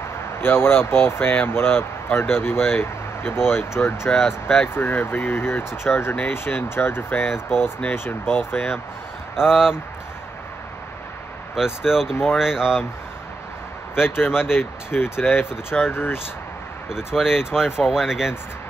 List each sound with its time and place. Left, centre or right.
0.4 s speech: left
4.1 s speech: centre
4.7 s speech: left
9.3 s speech: centre
11.5 s speech: centre
14.0 s speech: left
16.9 s speech: centre